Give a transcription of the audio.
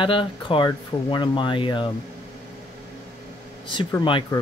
SATA card for one of my Supermicro